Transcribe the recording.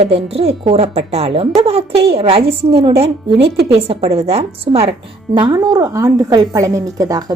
என்று கூறப்பட்டாலும் வாக்கை ராஜசிங்கனுடன் இணைத்து பேசப்படுவதால் சுமார் 400 ஆண்டுகள் பழமை மிக்கதாக.